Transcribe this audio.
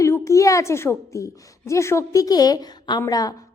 লুকিয়ে আছে শক্তি, যে শক্তিকে আমরা